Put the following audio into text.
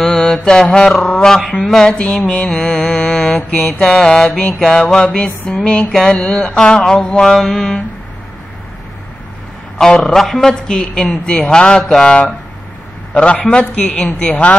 मुंतहा रहमति मिन किताबिका व बिस्मिकल अअज़म। और रहमत की इंतहा का, रहमत की इंतहा।